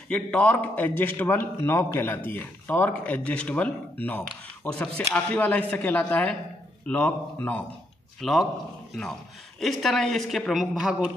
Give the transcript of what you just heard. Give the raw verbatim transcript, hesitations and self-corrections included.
ये torque adjustable knob कहलाती है, torque adjustable knob. और सबसे आखिरी वाला हिस्सा कहलाता है lock knob, lock knob. इस तरह ये इसके प्रमुख भाग होते हैं।